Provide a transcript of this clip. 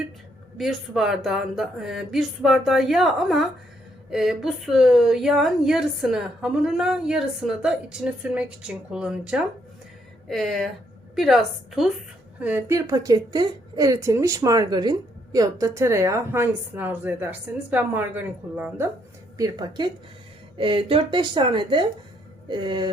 Bir su bardağında bir su bardağı yağ ama bu yağın yarısını hamuruna, yarısını da içine sürmek için kullanacağım. Biraz tuz, bir pakette eritilmiş margarin yahut da tereyağı, hangisini arzu ederseniz. Ben margarin kullandım. Bir paket. 4-5 tane de